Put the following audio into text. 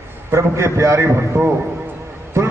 प्रभु के प्यारे भक्तों,